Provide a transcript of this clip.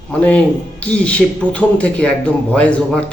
মানে কি সে প্রথম থেকে একদম ভয়েস ওভার।